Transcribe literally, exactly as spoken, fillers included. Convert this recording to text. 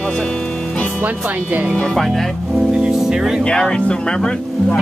Was it? One Fine Day. One Fine Day? Did you serious? Gary still remember it?